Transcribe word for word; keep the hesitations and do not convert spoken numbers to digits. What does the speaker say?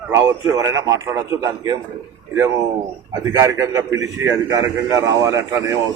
రావచ్చు, ఎవరైనా మాట్లాడచ్చు. దానికి ఏం ఇదేమో అధికారికంగా పిలిచి అధికారికంగా రావాలి అట్లా ఏం.